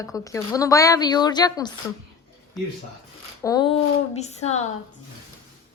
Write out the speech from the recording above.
Kokuyor. Bunu bayağı bir yoğuracak mısın? Bir saat. Oo, bir saat.